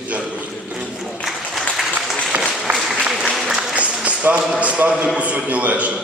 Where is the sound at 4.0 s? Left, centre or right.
Right.